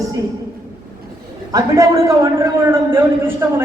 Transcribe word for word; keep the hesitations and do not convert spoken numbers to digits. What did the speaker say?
ఆ బిడ్డ కూడా ఒంటరిగా ఉండడం దేవునికి ఇష్టం.